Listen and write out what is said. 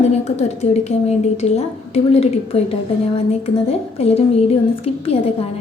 അതിനെയൊക്കെ തുരത്തി ഓടിക്കാൻ വേണ്ടിയിട്ടുള്ള അടിപൊളി ഒരു ടിപ്പായിട്ടാട്ടോ ഞാൻ വന്നേക്കുന്നത്. അപ്പോൾ എല്ലാവരും വീഡിയോ ഒന്ന് സ്കിപ്പ് ചെയ്യാതെ കാണാം.